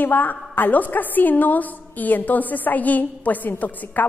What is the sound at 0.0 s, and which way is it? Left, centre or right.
A woman's voice, left.